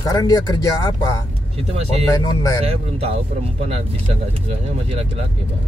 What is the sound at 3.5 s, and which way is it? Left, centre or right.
Speech, right.